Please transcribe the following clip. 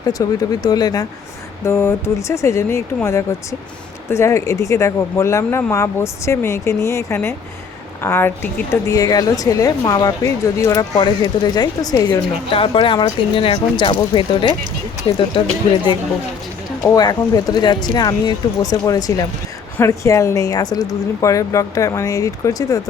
ছবি টবি তোলে না, তো তুলছে, সেই জন্যই একটু মজা করছি। তো যাই হোক, এদিকে দেখো বললাম না মা বসছে মেয়েকে নিয়ে এখানে, আর টিকিটটা দিয়ে গেল ছেলে মা বাপি, যদি ওরা পরে ভেতরে যায় তো সেই জন্য। তারপরে আমরা তিনজনে এখন যাব ভেতরে, ভেতরটা ঘুরে দেখব। ও এখন ভেতরে যাচ্ছি না, আমিও একটু বসে পড়েছিলাম, আমার খেয়াল নেই। আসলে দুদিন পরে ব্লগটা মানে এডিট করছি তো।